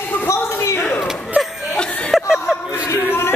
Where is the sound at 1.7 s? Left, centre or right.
Centre.